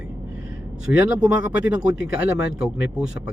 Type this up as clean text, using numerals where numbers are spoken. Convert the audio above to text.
So yan lang po mga kapatid ang konting kaalaman kaugnay po sa